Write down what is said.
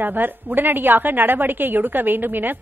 அவர் உடனடியாக நடவடிக்கை எடுக்க வேண்டும் என.